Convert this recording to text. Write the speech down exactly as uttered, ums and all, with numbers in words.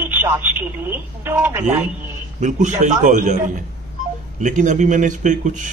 Recharge के लिए दो ये मिलाइए। बिल्कुल सही कॉल जा रही है, लेकिन अभी मैंने इस पर कुछ।